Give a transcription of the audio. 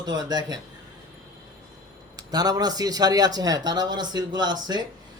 দেখেন তানাবানা সিল্ক শাড়ি আছে, হ্যাঁ তানাবানা সিল্কগুলো আছে।